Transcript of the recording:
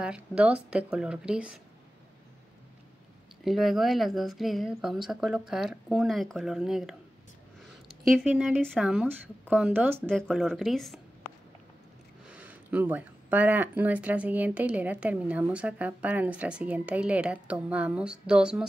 Dos de color gris. Luego de las dos grises vamos a colocar una de color negro y finalizamos con dos de color gris. Bueno, para nuestra siguiente hilera terminamos acá. Para nuestra siguiente hilera tomamos dos